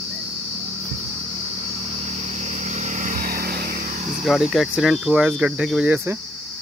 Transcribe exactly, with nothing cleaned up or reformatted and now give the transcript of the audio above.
इस गाड़ी का एक्सीडेंट हुआ है इस गड्ढे की वजह से।